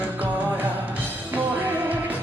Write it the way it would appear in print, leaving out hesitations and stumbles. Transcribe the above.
거야. 뭐해?